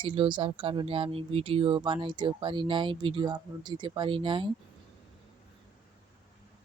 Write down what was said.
ছিল, যার কারণে আমি ভিডিও বানাইতেও পারি নাই, ভিডিও আপলোড দিতে পারি নাই।